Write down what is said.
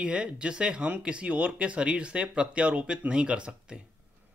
है जिसे हम किसी और के शरीर से प्रत्यारोपित नहीं कर सकते।